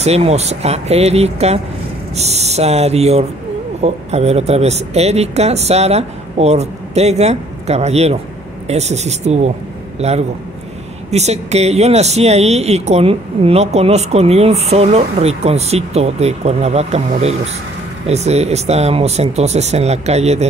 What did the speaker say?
Agradecemos a Erika Sarior, a ver otra vez, Erika Sara Ortega Caballero. Ese sí estuvo largo. Dice que yo nací ahí y no conozco ni un solo rinconcito de Cuernavaca, Morelos. Estábamos entonces en la calle de